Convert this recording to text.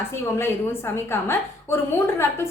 அசைவம்லாம் எதுவும் சமைக்காம ஒரு 3 நாட்கள்.